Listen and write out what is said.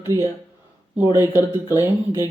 பற்றிய உங்களுடைய கருத்துக்களையும்.